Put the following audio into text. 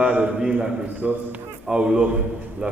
Vin la Hristos au loc la